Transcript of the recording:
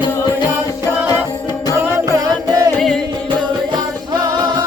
আশা, আমার প্রাণে ছিল আশা।